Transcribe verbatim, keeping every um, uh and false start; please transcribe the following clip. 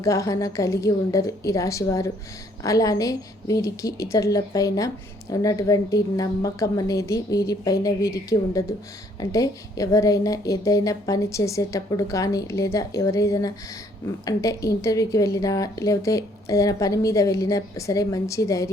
అవగాహన కలిగి ఉండరు ఈ రాశివారు. అలానే వీరికి ఇతరులపైన ఉన్నటువంటి నమ్మకం అనేది వీరిపైన వీరికి ఉండదు. అంటే ఎవరైనా ఏదైనా పని చేసేటప్పుడు కానీ, లేదా ఎవరైనా అంటే ఇంటర్వ్యూకి వెళ్ళినా, లేకపోతే ఏదైనా పని మీద వెళ్ళినా సరే మంచి ధైర్యం.